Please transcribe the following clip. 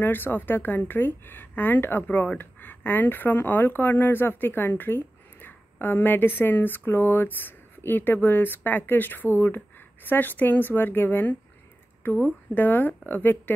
Of the country and abroad, and from all corners of the country, medicines, clothes, eatables, packaged food, such things were given to the victims.